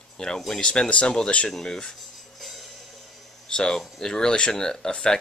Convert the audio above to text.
You know, when you spin the cymbal, this shouldn't move. So it really shouldn't affect.